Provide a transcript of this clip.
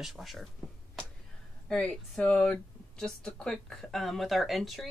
Dishwasher. All right, so just a quick with our entry.